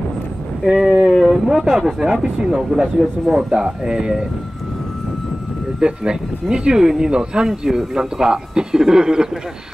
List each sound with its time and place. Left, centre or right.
0.7 s speech: centre
5.8 s speech: centre